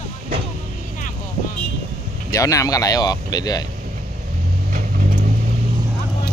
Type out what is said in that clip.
มีน้ำออกเนาะ เดี๋ยวน้ำก็ไหลออกเรื่อยๆ